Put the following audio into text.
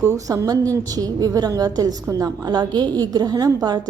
సంబంధించి వివరంగా తెలుసుకుందాం. అలాగే ఈ గ్రహణం భారత.